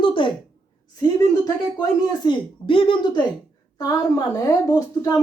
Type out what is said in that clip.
C বিন্দু থেকে কই নিয়েছি? বি বিন্দুতে। তার মানে বস্তুটা।